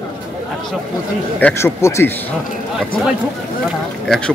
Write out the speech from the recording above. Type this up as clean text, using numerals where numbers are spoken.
125। 125। আচ্ছা, 100।